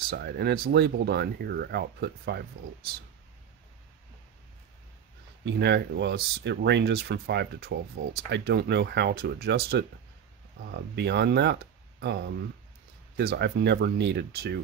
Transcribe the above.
Side, and it's labeled on here, output 5 volts. You can, well, it ranges from 5 to 12 volts. I don't know how to adjust it beyond that, because I've never needed to.